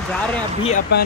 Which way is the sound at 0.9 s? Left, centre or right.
Left.